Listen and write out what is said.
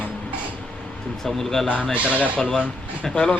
तुमचा मुलगा लहान आहे, त्याला काय पलवान? पहिलवान.